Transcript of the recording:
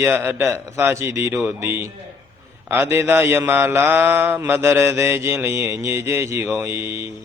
အတတ် အစရှိသည်တို့သည် asesayamālā မသရဇယ်ခြင်းလျှင် အညစ်အကြေးရှိကုန်၏။